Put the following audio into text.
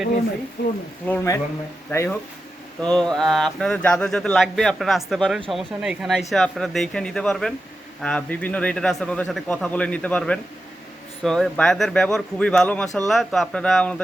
Floor mat. যাই হোক, তো আপনাদের যাদের যাদের লাগবে আপনারা আসতে পারেন, সমস্যা নেই। এখানে এসে আপনারা দেখে নিতে পারবেন। বিভিন্ন রেটের আছে, ওনাদের সাথে কথা বলে নিতে পারবেন। সো ভাইয়াদের ব্যবহার খুবই ভালো মাসাল্লাহ। তো আপনারা ওনাদের।